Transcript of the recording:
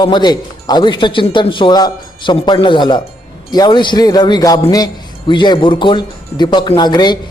मध्ये अभिष्टचिंतन सोहळा संपन्न झाला. यावेळी श्री रवी गाभणे, विजय बुरकुल, दीपक नागरे,